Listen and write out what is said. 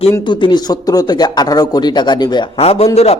কিন্তু তিনি 17 থেকে 18 কোটি টাকা নেবে। হ্যাঁ বন্ধুরা,